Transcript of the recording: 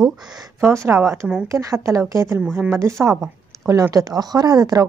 في أسرع وقت ممكن، حتى لو كانت المهمة دي صعبة. كل ما بتتأخر هتتراكم.